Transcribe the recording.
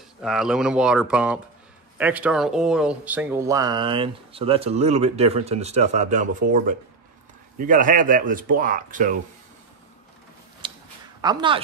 Aluminum water pump, external oil, single line. So that's a little bit different than the stuff I've done before, but you got to have that with this block. So I'm not